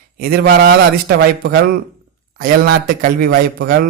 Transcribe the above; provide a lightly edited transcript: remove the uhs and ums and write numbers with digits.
எதிர்பாராத அதிர்ஷ்ட வாய்ப்புகள், அயல்நாட்டு கல்வி வாய்ப்புகள்.